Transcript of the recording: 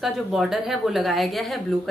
का जो बॉर्डर है वो लगाया गया है ब्लू।